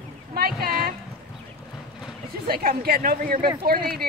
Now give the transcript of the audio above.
Micah. She's like, I'm getting over here before they do.